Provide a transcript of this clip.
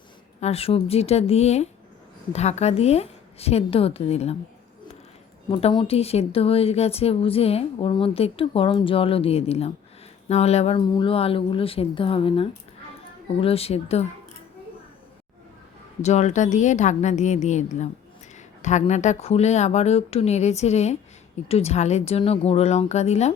আর সবজিটা দিয়ে ঢাকা দিয়ে সেদ্ধ হতে দিলাম। মোটামুটি সেদ্ধ হয়ে গেছে বুঝে ওর মধ্যে একটু গরম জলও দিয়ে দিলাম, নাহলে আবার মূলো আলুগুলো সেদ্ধ হবে না। ওগুলো সেদ্ধ জলটা দিয়ে ঢাকনা দিয়ে দিয়ে দিলাম। ঢাকনাটা খুলে আবারও একটু নেড়ে চেড়ে একটু ঝালের জন্য গুঁড়ো লঙ্কা দিলাম।